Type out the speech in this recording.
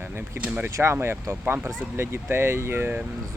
Необхідними речами, як то памперси для дітей.